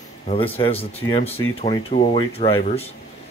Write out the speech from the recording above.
Now this has the TMC 2208 drivers.